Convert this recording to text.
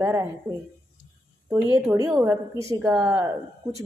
रहा है कोई। तो ये थोड़ी हो है कि किसी का कुछ।